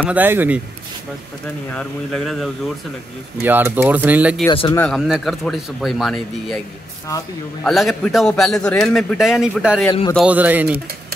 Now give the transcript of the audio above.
अहमद आएगा नहीं? बस पता नहीं यार, मुझे लग रहा है जोर से लगी उसको। यार जोर से नहीं लगी, असल में हमने कर थोड़ी सी भाई माने दी है। आप ही हो। अलग है पिटा वो पहले तो रेल में पिटा या नहीं पिटा रेल में, बताओ जरा। ये नहीं।